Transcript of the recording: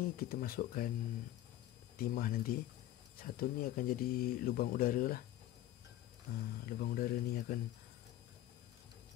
Kita masukkan timah nanti. Satu ni akan jadi lubang udara lah. Lubang udara ni akan.